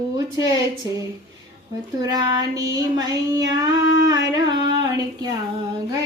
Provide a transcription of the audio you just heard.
પૂછે છે મથુરાની મૈયા રણ ક્યાં.